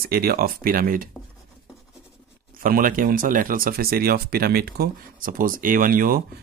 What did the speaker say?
Area of pyramid formula के हुन्छ? Lateral surface area of पिरामिडको suppose A1 yo.